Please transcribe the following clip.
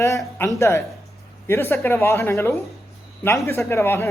அந்த இருசக்கர வாகனங்களும் 4 சக்கர வாகன.